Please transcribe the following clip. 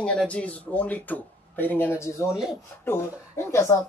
Energy is only 2. Pairing energy is only 2. In case of